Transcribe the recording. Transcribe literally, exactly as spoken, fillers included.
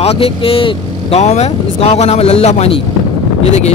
आगे के गांव में। इस गांव का नाम है लल्ला पानी। ये देखिए।